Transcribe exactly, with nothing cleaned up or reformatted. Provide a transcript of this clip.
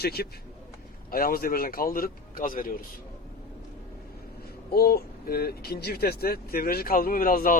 Çekip ayağımızı debriyajdan kaldırıp gaz veriyoruz. O e, ikinci viteste debriyajı kaldırma biraz daha.